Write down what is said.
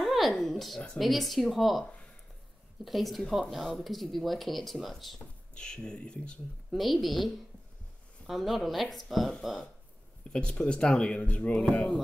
Maybe it's too hot. The clay's too hot now because you've been working it too much. Shit, you think so? Maybe. I'm not an expert, but... If I just put this down again and just roll it out.